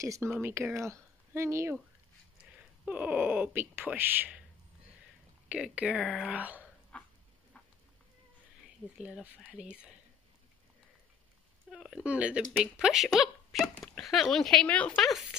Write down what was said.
Just mommy girl. And you. Oh, big push. Good girl. These little fatties. Oh, another big push. Oh, that one came out fast.